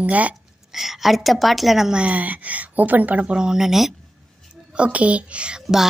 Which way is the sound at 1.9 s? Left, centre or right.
Right.